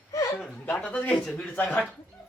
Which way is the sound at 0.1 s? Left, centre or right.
Left.